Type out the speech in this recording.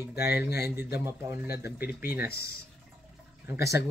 Dahil nga hindi daw mapaunlad ang Pilipinas. Ang kasagutan.